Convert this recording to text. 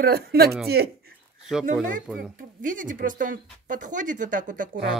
ногтей. Но Все понял, мы, понял. Видите, просто он подходит вот так вот аккуратно.